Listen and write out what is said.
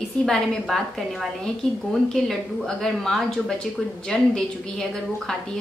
इसी बारे में बात करने वाले हैं कि गोंद के लड्डू अगर माँ जो बच्चे को जन्म दे चुकी है अगर वो खाती है।